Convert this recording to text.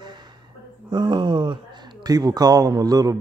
Oh, people call him a little